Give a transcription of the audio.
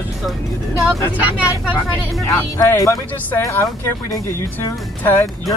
No, because you got mad if I was trying to intervene. Hey, let me just say, I don't care if we didn't get you two. Ted, you're